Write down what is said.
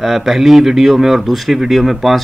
पहली वीडियो में और दूसरी वीडियो में 5।